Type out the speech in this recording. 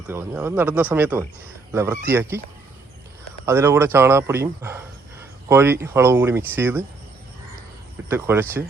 കളഞ്ഞ് അത് നടുന്ന സമയത്ത് മതി, നല്ല വൃത്തിയാക്കി അതിലെ കൂടെ ചാണകപ്പൊടിയും കോഴി വളവും കൂടി മിക്സ് ചെയ്ത് ഇട്ട് കുഴച്ച്.